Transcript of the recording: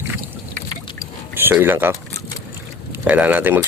So ilang ka? Kailangan natin mag